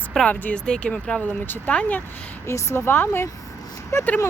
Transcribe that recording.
Справді, з деякими правилами читання і словами. Я отримала.